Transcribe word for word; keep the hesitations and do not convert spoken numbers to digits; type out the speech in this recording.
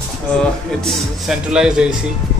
Uh, it's centralized A C.